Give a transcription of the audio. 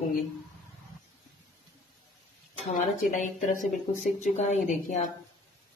हमारा चिला एक तरफ से बिल्कुल सिक चुका है, ये देखिए आप।